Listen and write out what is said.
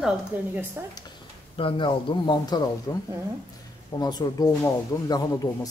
Aldıklarını göster. Ben ne aldım? Mantar aldım. Ondan sonra dolma aldım. Lahana dolması.